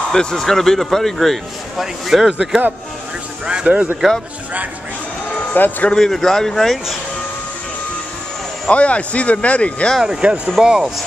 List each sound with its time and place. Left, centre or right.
0.1 s a man's voice: centre
2.0 s speech: centre
3.4 s speech: centre
5.3 s a sound: left
5.9 s a man's voice: centre
8.6 s speech: left
10.0 s speech: right